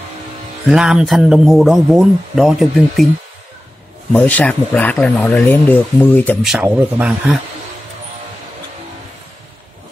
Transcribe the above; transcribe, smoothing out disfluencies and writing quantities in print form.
Làm thành đồng hồ đo vôn, đo cho viên pin. Mới sạc một lát là nó đã lên được 10.6 rồi các bạn ha.